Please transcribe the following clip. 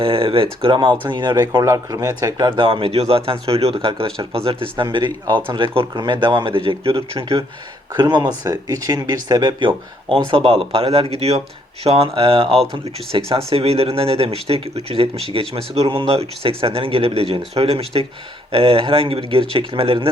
Evet, gram altın yine rekorlar kırmaya tekrar devam ediyor. Zaten söylüyorduk arkadaşlar, pazartesiden beri altın rekor kırmaya devam edecek diyorduk. Çünkü kırmaması için bir sebep yok. Onsa bağlı paralel gidiyor. Şu an altın 380 seviyelerinde, ne demiştik? 370'i geçmesi durumunda 380'lerin gelebileceğini söylemiştik. Herhangi bir geri çekilmelerinde